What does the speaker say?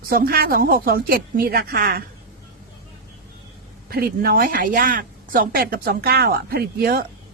25 26 27มีราคา ผลิตน้อยหายาก28กับ29อ่ะ ผลิตเยอะ